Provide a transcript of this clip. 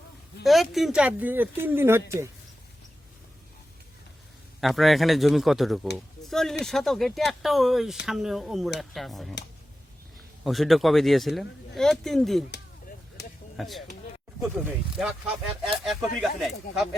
এই 3-4 দিন, 3 দিন হচ্ছে। আপনার এখানে জমি কতটুকু? 40 শতক। এটা একটা, ওই সামনে অমুর একটা আছে। ওষুধটা কবে দিয়েছিলেন? এই 3 দিন। আচ্ছা। সব এক কপি গাছ নেই সব।